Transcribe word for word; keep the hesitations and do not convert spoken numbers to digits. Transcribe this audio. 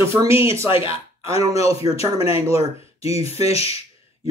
So for me, it's like, I, I don't know if you're a tournament angler, do you fish